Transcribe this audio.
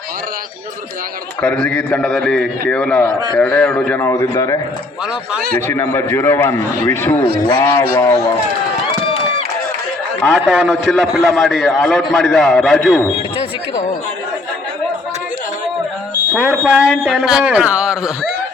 ಕರ್ಜಗಿ ತಂಡದಲ್ಲಿ ಕೇವಲ ಎರಡೇ ಎರಡು ಜನ ಉಳಿದಿದ್ದಾರೆ. Jersey number 01 Vishu. ವಾ ವಾ ವಾ! ಆಟವನ್ನು ಚಿಲ್ಲ ಪಿಲ್ಲ ಮಾಡಿ ಆಲ್ಔಟ್ ಮಾಡಿದ ರಾಜು. 4 ಪಾಯಿಂಟ್ ಯಲಗೋಡ್.